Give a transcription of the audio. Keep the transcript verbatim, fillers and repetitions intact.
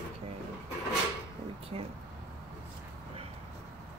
Okay, we can't.